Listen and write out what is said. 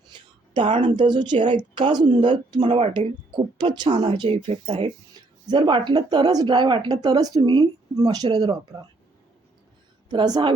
त्यानंतर जो चेहरा इतका सुंदर तुम्हाला वाटेल, खूपच छान ह्याचे इफेक्ट आहे. जर वाटलं तरच, ड्राय वाटलं तरच तुम्ही मॉइश्चरायझर वापरा. तर असा हा.